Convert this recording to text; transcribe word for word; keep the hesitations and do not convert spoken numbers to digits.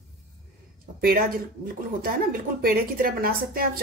पेड़ा बिल्कुल होता है ना, बिल्कुल पेड़े की तरह बना सकते हैं आप।